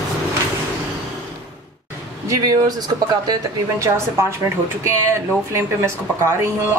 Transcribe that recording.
जी viewers, इसको पकाते हुए तकरीबन 4 से 5 मिनट हो चुके हैं। लो फ्लेम पे मैं इसको पका रही हूँ।